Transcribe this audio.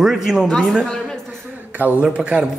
Aqui em Londrina. Nossa, calor mesmo, tá suando. Calor pra caramba.